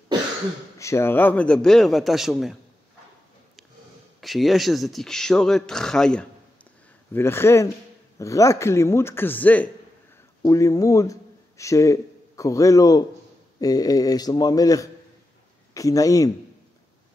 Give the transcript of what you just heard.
כשהרב מדבר ואתה שומע. כשיש איזו תקשורת חיה. ולכן רק לימוד כזה הוא לימוד שקורא לו שלמה המלך כי נעים.